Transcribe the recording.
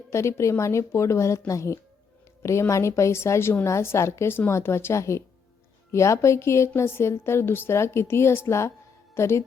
तरी प्रेमाने पोट भरत नाही. प्रेम आणि पैसा जीवनात सारखेच महत्त्वाचे आहे. यापैकी एक नसेल तर दुसरा कितीही असला तरी.